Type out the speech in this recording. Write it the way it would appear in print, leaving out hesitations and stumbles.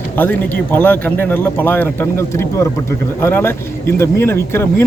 அது இன்னைக்கு பல கண்டெய்னரில் பல ஆயிரம் டன்கள் திருப்பி வரப்பட்டிருக்கிறது. அதனால் இந்த மீனை விற்கிற மீன்.